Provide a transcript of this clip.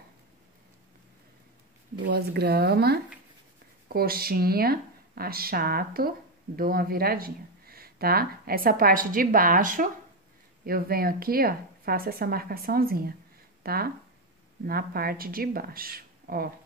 2 gramas, coxinha, achato, dou uma viradinha, tá? Essa parte de baixo, eu venho aqui, ó, faço essa marcaçãozinha, tá? Na parte de baixo, ó.